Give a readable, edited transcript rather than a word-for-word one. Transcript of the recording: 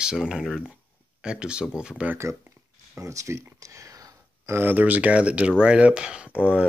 700 active subwoofer backup on its feet. There was a guy that did a write-up on